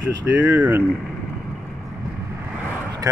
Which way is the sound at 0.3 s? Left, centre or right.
Right.